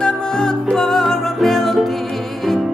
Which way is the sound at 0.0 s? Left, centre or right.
Centre.